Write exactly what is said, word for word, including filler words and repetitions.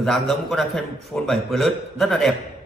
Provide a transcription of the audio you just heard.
Dáng giống con iPhone bảy Plus rất là đẹp.